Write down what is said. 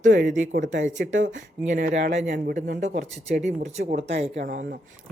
എഴുതി കൊടുത്തയച്ചിട്ട് ഇങ്ങനെ ഒരാളെ ഞാൻ വിടുന്നുണ്ട്, കുറച്ച് ചെടി മുറിച്ച് കൊടുത്തയക്കണമെന്ന്.